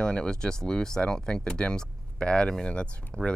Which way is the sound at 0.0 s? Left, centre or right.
Centre.